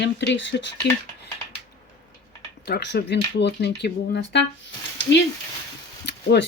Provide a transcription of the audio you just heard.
Трішечки. Так, щоб він плотненький був у нас, так? І ось.